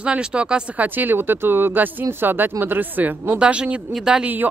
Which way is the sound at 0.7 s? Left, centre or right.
Right.